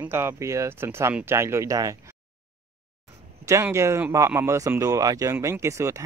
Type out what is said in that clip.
ក៏វាសន្សំចាយលុយដែរ។ អញ្ចឹងយើងបកមកមើលសំណួររបស់យើងវិញគេសួរថា។